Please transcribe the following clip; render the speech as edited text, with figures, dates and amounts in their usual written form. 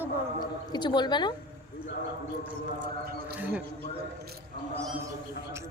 কিছু বলবে না?